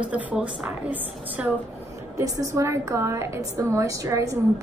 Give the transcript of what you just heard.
The full size. So this is what I got. It's the moisturizing.